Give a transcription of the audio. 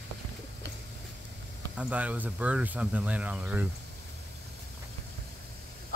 I thought it was a bird or something landing on the roof.